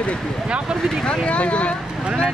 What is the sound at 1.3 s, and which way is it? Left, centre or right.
Speech, left.